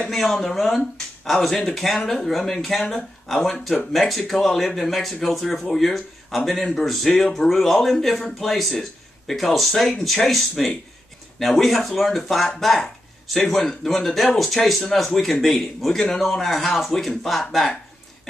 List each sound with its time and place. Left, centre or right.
0.0 s speech: centre